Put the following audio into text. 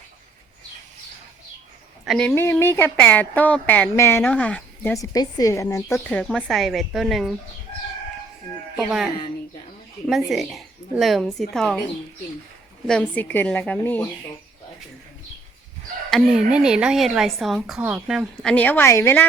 อันนี้มีแค่แปดโต้แปดแม่เนาะค่ะ เดี๋ยวสิไปซื้ออันนั้นต้นเถิกมาใส่ไว้ตัวหนึ่ง เพราะว่า มันสิเริ่มสิท้อง เริ่มสิขึ้นแล้วก็มี อันนี้นี่เราเฮ็ดไว้สองคอกนำอันนี้เอาไว้เวลา